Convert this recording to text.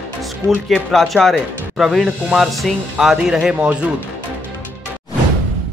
School के प्राचार्य प्रवीण कुमार सिंह आदि रहे मौजूद।